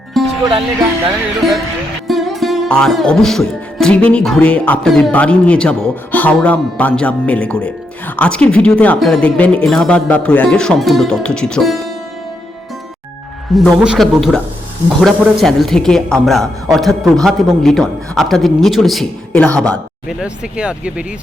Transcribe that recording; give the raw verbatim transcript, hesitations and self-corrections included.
को डालने का डालने ले लो फिर। আর অবশ্যই ত্রিবেণী ঘুরে আপনাদের বাড়ি নিয়ে যাব হাওড়া পাঞ্জাব মেলে করে। আজকের ভিডিওতে আপনারা দেখবেন এলাহাবাদ বা প্রয়াগের সম্পূর্ণ তথ্যচিত্র। নমস্কার বন্ধুরা, ঘোরাফোরা চ্যানেল থেকে আমরা অর্থাৎ প্রভাত এবং লিটন আপনাদের নিয়ে চলেছি এলাহাবাদ। বেনারস থেকে আজকে বেরিয়েছি।